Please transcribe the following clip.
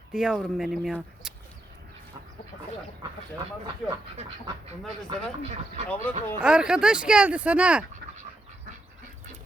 Yavrum benim ya. Yaramazlık yok. Bunlar da sana avrat ovası. Arkadaş geldi sana.